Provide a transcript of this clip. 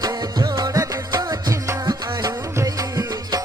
جوڙ ڏسو ڇنا آهيون ٻئي.